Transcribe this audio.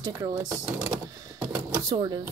Stickerless, sort of.